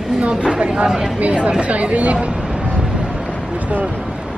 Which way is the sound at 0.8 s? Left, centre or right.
Centre.